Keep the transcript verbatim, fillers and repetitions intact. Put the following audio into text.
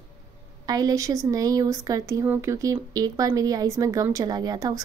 आई lashes नहीं use करती हूँ क्योंकि एक बार मेरी आइज़ में गम चला गया था। उस।